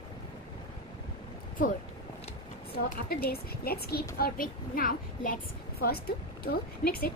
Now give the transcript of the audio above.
4. So after this, let's keep our big. Now let's first to mix it.